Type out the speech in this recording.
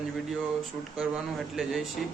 Video shoot કરવાનું એટલે જઈશી.